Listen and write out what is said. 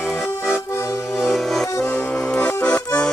(no speech)